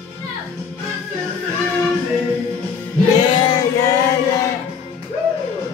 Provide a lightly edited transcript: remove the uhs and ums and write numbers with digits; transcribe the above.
Yeah.